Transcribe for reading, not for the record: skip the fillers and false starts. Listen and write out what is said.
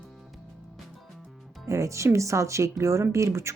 Evet, şimdi salça ekliyorum. 1,5